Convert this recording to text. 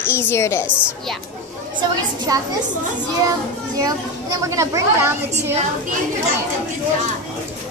Easier it is. Yeah. So we're going to subtract this, 0, 0, and then we're going to bring down the 2.